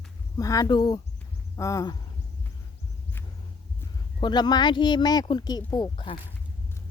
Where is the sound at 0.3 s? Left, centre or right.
Centre.